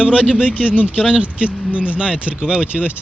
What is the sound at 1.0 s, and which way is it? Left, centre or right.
Speech, right.